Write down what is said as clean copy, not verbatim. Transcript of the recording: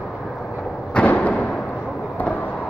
(no speech)